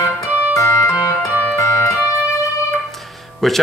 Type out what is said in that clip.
Which